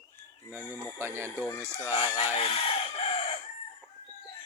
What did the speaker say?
Tingnan niyo mukha niya, dungis kakakain.